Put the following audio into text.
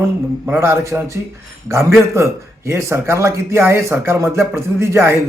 मराठा आरक्षणाची गांभीर्यता हे सरकारला किती आहे, सरकारमधल्या प्रतिनिधी जे आहेत.